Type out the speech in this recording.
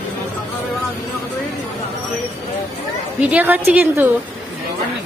Video করছি কিন্তু।